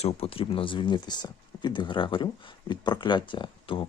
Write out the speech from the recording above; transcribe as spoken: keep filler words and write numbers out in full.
Цього потрібно звільнитися від егрегорів, від прокляття того.